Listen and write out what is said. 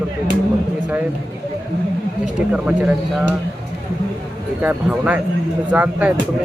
करतो की मंत्री साहेब ST कर्मचाऱ्यांच्या जे काय भावना आहेत ते जाणतायत तुम्ही.